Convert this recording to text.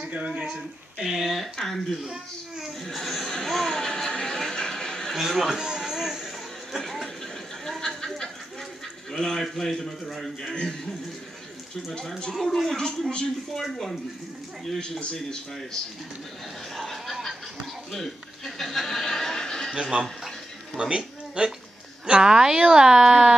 To go and get an air ambulance. Where's Mum? Well, I played them at their own game. Took my time, said, oh no, I just couldn't seem to find one. You should have seen his face. He's blue. There's Mum. Mummy, look. Look. Hi, Isla.